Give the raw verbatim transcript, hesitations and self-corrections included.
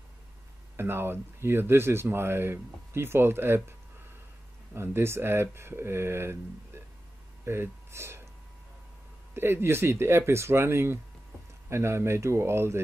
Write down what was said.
And now here, this is my default app, and this app, uh, it, it, you see the app is running, and I may do all the